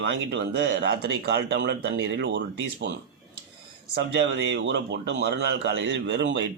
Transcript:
வாங்கிட்டு வந்து ராத்திரி 1/4 டம்ளர் தண்ணீரில் 1 டீஸ்பூன் சப்ஜா விதையை ஊற போட்டு மறுநாள் காலையில் வெறும் வயிற்றில்.